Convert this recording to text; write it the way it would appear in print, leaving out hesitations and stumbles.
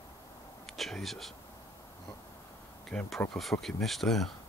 Jesus. Getting proper fucking mist here.